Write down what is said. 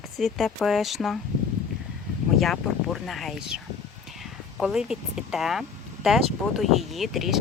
Цвіте пишно моя пурпурна гейша. Коли відцвіте, теж буду її трішки.